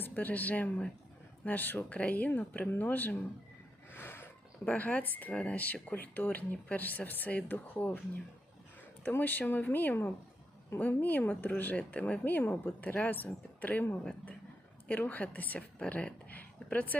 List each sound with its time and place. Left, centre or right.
0.1 s speech: left
3.9 s a sound: left
4.7 s speech: left
9.1 s speech: left
14.8 s speech: left